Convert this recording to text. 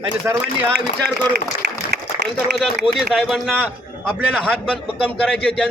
आणि सर्वांनी हा विचार करून पंतप्रधान मोदी साहेबांना आपल्याला हात भक्कम करायचे.